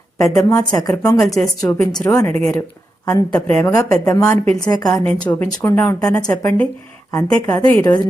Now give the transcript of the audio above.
పెద్దమ్మ చక్కెర పొంగల్ చేసి చూపించరు అని అడిగారు. అంత ప్రేమగా పెద్దమ్మ అని పిలిచాక నేను చూపించకుండా ఉంటానా చెప్పండి. అంతేకాదు, ఈరోజు.